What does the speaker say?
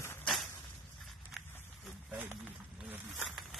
Good time, mga.